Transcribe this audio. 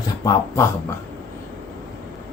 Ada apa-apa bah.